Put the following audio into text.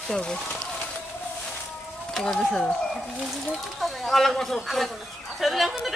হবে। এভাবে।